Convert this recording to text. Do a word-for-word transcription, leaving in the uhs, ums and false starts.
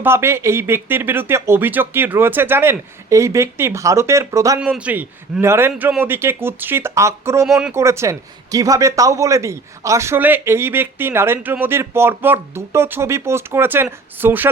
ভাবে এই ব্যক্তির বিরুদ্ধে অভিযোগ কি রয়েছে জানেন? এই ব্যক্তি ভারতের প্রধানমন্ত্রী নরেন্দ্র মোদীকে কুৎসিত আক্রমণ করেছেন। কিভাবে তাও বলে দিই। আসলে এই ব্যক্তি নরেন্দ্র মোদীর পরপর দুটো ছবি পোস্ট করেছেন সোশ্যাল।